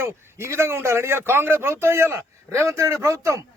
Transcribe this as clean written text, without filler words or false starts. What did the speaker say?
ఈ విధంగా ఉండాలని ఇలా కాంగ్రెస్ ప్రభుత్వం, ఇవాళ రేవంత్ రెడ్డి ప్రభుత్వం.